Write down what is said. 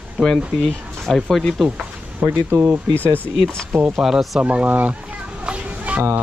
20 ay 42 pieces each po para sa mga